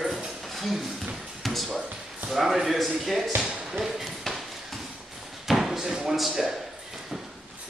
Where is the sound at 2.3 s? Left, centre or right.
Centre.